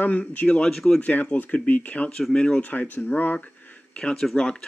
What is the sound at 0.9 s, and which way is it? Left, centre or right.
Speech, left.